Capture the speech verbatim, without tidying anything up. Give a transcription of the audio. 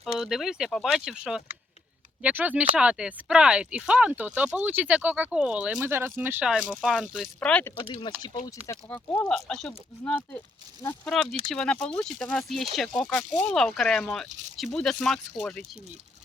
Подивився і побачив, що якщо змішати спрайт і фанту, то вийде Кока-Кола. І ми зараз змішаємо фанту і спрайт і подивимося, чи вийде Кока-Кола. А щоб знати насправді, чи вона вийде, у нас є ще Кока-Кола окремо, чи буде смак схожий, чи ні.